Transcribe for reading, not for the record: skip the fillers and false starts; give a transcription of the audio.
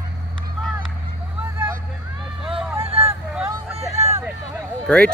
Great.